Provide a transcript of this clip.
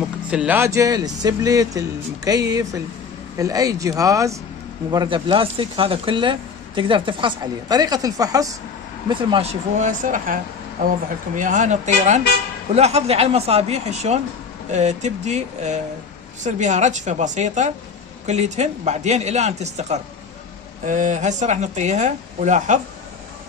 للثلاجه، للسبلت، المكيف، اي جهاز مبرده بلاستيك، هذا كله تقدر تفحص عليه. طريقه الفحص مثل ما تشوفوها هسه راح أوضح لكم إياها. نطي run، ولاحظ لي على المصابيح شلون تبدي تصير بها رجفه بسيطة كليتهن، بعدين إلى ان تستقر. هسه راح نعطيها، ولاحظ.